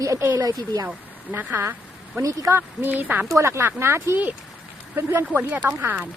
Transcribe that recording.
DNA เลยทีเดียวนะคะ วันนี้กิ๊กก็มี 3 ตัวหลักๆ นะที่ เพื่อนๆควรที่จะต้องทาน